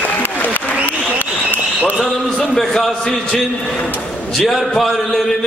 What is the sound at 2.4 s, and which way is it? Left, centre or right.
A man's voice, centre.